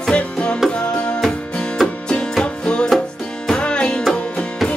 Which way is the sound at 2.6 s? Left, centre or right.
Centre.